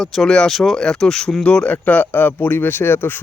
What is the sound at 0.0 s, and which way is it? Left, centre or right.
Speech, centre.